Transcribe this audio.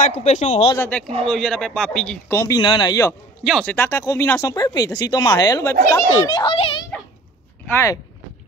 Vai com o peixão rosa, a tecnologia da Peppa Pig combinando aí, ó. John, você tá com a combinação perfeita. Se tomar relo, vai ficar feio. Eu nem rolei ainda. Ah, é.